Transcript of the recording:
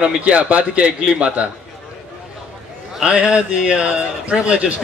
Οικονομική απάτη και εγκλήματα. I had the privilege of